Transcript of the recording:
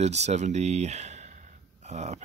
Did 70.